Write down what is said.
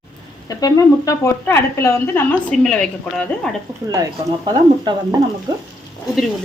எப்போயுமே முட்டை போட்டு அடுப்பில் வந்து நம்ம சிம்மில் வைக்கக்கூடாது, அடுப்பு ஃபுல்லாக வைக்கணும். அப்போ தான் முட்டை வந்து நமக்கு உதிரி.